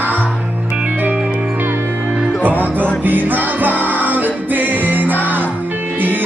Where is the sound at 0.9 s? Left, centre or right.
Right.